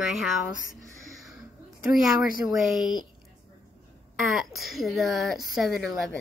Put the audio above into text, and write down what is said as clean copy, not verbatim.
My house, 3 hours away at the 7-Eleven.